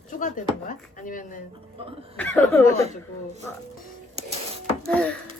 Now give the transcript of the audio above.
추가되는 거야? 아니면은 가지고.